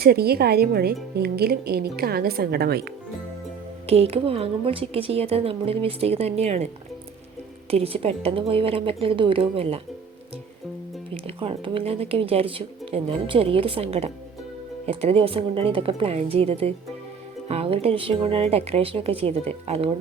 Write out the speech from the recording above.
ചെറിയ കാര്യമാണ്, എങ്കിലും എനിക്കാകെ സങ്കടമായി. കേക്ക് വാങ്ങുമ്പോൾ ചെക്ക് ചെയ്യാത്തത് നമ്മുടെ ഒരു മിസ്റ്റേക്ക് തന്നെയാണ്. തിരിച്ച് പെട്ടെന്ന് പോയി വരാൻ പറ്റുന്നൊരു ദൂരവുമല്ല. പിന്നെ കുഴപ്പമില്ല എന്നൊക്കെ വിചാരിച്ചു. എന്നാലും ചെറിയൊരു സങ്കടം. എത്ര ദിവസം കൊണ്ടാണ് ഇതൊക്കെ പ്ലാൻ ചെയ്തത്? ആ ഒരു ടെൻഷൻ കൊണ്ടാണ് ഡെക്കറേഷനൊക്കെ ചെയ്തത്. അതുകൊണ്ട്.